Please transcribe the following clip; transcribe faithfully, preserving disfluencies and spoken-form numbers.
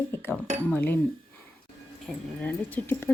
ఇక మళ్ళీ చూడండి చిట్టి.